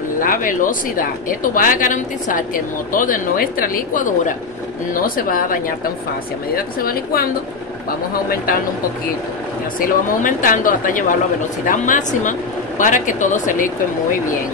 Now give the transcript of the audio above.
La velocidad. Esto va a garantizar que el motor de nuestra licuadora no se va a dañar tan fácil. A medida que se va licuando, vamos aumentando un poquito. Y así lo vamos aumentando hasta llevarlo a velocidad máxima para que todo se licue muy bien.